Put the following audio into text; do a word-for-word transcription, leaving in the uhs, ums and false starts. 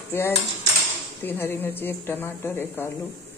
प्याज, तीन हरी मिर्ची, एक टमाटर, एक आलू।